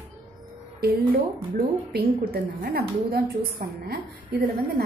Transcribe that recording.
Yellow, blue, pink கொடுத்துருந்தாங்க. நான் blue தான் சூஸ் பண்ணேன். இதில் வந்து